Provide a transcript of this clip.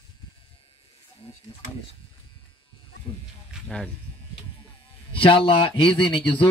Inshallah hizi ni juzuu.